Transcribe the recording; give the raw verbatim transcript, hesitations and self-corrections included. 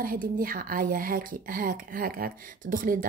هذه مليحة، آيا هاكي هاك هاك هاك، تدخلي.